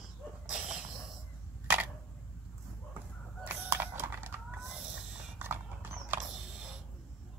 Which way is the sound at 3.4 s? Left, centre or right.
Right.